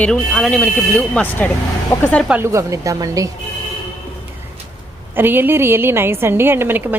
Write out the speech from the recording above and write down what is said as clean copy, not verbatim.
Maroon, అలానే మనకి blue, mustard. ఒక్కసారి పళ్ళు గమనిద్దామండి. Really really nice అండి. అండ్ మనకి.